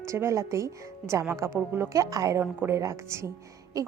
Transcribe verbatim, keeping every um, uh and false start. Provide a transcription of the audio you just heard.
রাত্রেবেলাতেই জামা কাপড়গুলোকে আয়রন করে রাখছি।